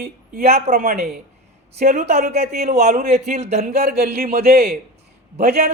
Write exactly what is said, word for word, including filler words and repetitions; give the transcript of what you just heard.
याप्रमाणे सेलू तालुक्यातील वालूर येथील धनगर गल्लीमध्ये भजन.